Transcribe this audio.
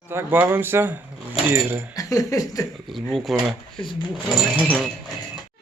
Так, бавимося в ігри з буквами. З буквами.